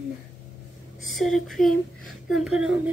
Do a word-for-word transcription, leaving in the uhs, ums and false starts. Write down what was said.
Soda cream, then put it on my